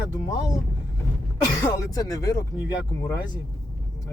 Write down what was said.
Меду мало, але це не вирок ні в якому разі.